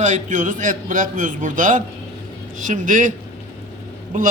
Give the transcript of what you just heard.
Ayıtlıyoruz. Et bırakmıyoruz burada. Şimdi bunları